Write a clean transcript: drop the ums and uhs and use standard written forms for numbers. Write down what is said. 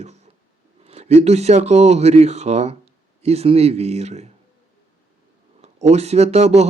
Від усякого гріха і зневіри. О свята.